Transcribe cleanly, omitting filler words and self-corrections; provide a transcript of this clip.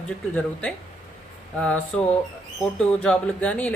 సబ్జెక్టులు జరుగుతాయి. So court జాబులకు కానీ.